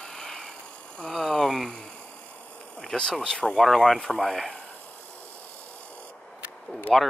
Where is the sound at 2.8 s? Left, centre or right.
Centre.